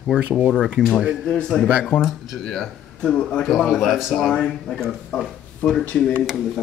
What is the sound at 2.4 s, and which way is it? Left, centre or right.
Speech, centre.